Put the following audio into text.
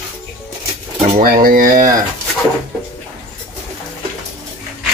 Nằm ngoan đi nha.